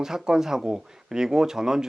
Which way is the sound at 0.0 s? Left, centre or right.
Centre.